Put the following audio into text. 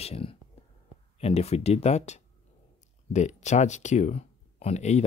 And if we did that, the charge Q on either